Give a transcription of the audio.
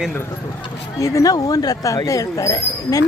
ಇದನ್ನ ಹೂವಿನ ರಥ ಅಂತ ಹೇಳ್ತಾರೆ.